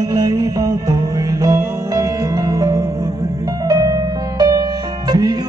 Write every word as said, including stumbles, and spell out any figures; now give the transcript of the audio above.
Lấy bao tội lỗi tôi. Vì yêu.